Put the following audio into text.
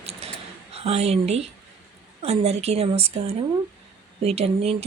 Hi అండి, అందరికీ నమస్కారం. వీటన్నింటి.